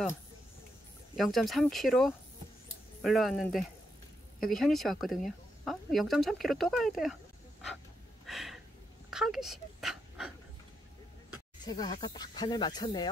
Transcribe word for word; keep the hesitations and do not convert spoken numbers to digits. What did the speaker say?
영 점 삼 킬로미터 올라왔는데 여기 현위치 왔거든요. 아, 영 점 삼 킬로미터 또 가야 돼요. 가기 싫다. 제가 아까 딱 반을 맞췄네요.